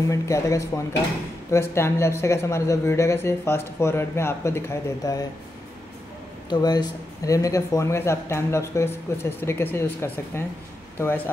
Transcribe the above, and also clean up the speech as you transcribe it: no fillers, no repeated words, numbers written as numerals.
क्या था इस फ़ोन का। तो बस टाइम लैप्स से हमारा जो वीडियो है फास्ट फॉरवर्ड में आपको दिखाई देता है। तो गाइस Realme के फ़ोन में आप टाइम लैप्स को कुछ इस तरीके से यूज़ कर सकते हैं। तो गाइस।